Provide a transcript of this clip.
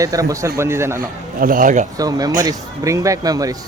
ಈ ಥರ ಬಸ್ಸಲ್ಲಿ ಬಂದಿದ್ದೆ ನಾನು. ಅದು ಆಗ. So memories, bring back memories.